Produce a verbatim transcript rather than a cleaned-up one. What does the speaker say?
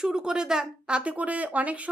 শুরু করে দেন, তাতে করে অনেক।